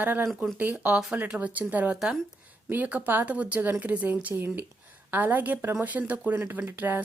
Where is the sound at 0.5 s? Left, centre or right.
Right.